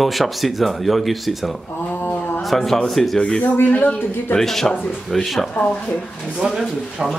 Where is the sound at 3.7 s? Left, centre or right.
Left.